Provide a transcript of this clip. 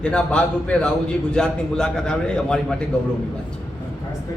તેના ભાગરૂપે રાહુલજી ગુજરાતની મુલાકાત આવે એ અમારી માટે ગૌરવની વાત છે. ખાસ.